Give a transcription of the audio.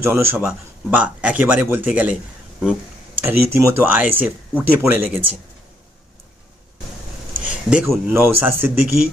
জনসভা বা একেবারে বলতে গেলে রীতিমতো আইএসএফ উঠে পড়ে লেগেছে। দেখুন, নওশাদ সিদ্দিকী।